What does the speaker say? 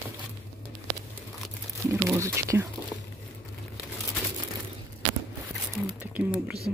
И розочки. Вот таким образом.